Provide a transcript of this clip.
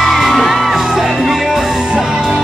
Send me a sign.